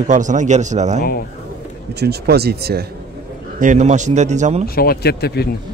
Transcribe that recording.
Yuqorisina kelishiladi. Uchinchi pozitsiya. Nerni mashina dedingiz buni? Shovot katta pirni.